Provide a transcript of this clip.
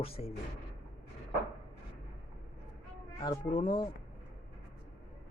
পড়ছে এই যে। আর পুরনো।